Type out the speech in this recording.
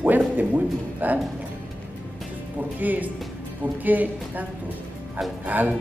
Fuerte, muy brutal, ¿no? Entonces, ¿por qué esto? ¿Por qué tantos alcaldes?